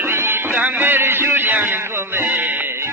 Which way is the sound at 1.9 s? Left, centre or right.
Right.